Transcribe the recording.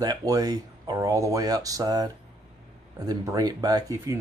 That way or all the way outside, and then bring it back if you